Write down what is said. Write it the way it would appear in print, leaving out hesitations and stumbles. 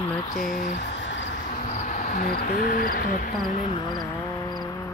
Nó chê nè tứ tua ta lên nó là.